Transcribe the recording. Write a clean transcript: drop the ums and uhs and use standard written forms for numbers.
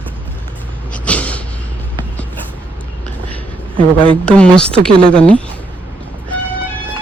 हे बघा, एकदम मस्त केलं त्यांनी.